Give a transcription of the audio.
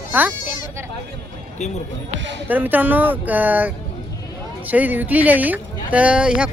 हा, तर मित्रांनो, शेळी विकलेली आहे ही. तर ह्या.